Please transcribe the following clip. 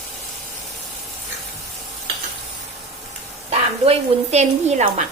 ตามด้วยวุ้นเส้นที่เราหมัก